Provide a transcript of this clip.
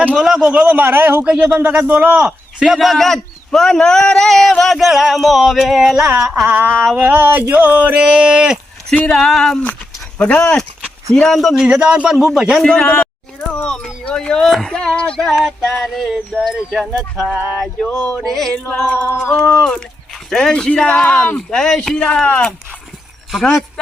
બોલો ગોગળો તો મારા હું કહીએ પણ ભગત બોલો. શ્રી રામ. ભગત પણ રે વગડા વેલા આવજો રે. શ્રી રામ. ભગત શ્રીરામ તો લીધે પણ હું ભજન કરું. રોમિયો યો દાદા તારે દર્શન થાજો રે લોલ. જય શ્રી રામ, જય શ્રી રામ ભગત.